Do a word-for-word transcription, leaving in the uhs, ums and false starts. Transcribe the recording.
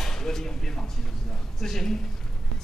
除了利用编码技术之外，这些。